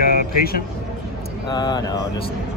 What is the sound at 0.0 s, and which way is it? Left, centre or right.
Vehicle, left.